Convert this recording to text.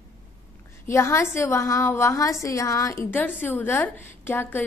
यहाँ से वहां, वहां से यहाँ, इधर से उधर क्या